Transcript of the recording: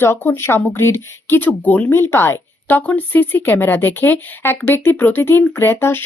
যখন সামগ্রীর কিছু গোলমেল পায়, তখন সিসি ক্যামেরা দেখে এক ব্যক্তি প্রতিদিন ক্রেতা।